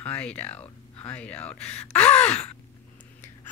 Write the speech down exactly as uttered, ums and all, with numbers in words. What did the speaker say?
Hideout, hideout. Ah!